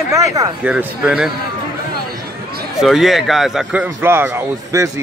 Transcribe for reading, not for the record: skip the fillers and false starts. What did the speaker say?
Get it spinning. So yeah, guys, I couldn't vlog. I was busy.